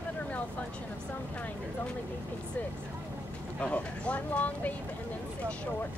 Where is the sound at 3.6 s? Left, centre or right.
Left.